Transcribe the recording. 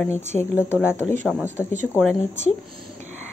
নিচ্ছি, এগুলো তোলাতুলি সমস্ত কিছু করে নিচ্ছি।